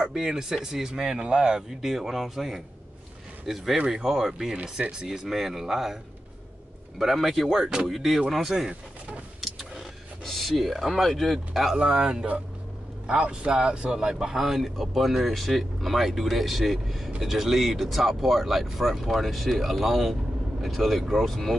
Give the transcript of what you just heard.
Being the sexiest man alive, you did what I'm saying. It's very hard being the sexiest man alive. But I make it work though, you did what I'm saying. Shit, I might just outline the outside, so like behind, up under and shit. I might do that shit and just leave the top part, like the front part and shit, alone until it grows some more.